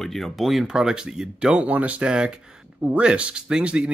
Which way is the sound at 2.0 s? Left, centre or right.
Centre.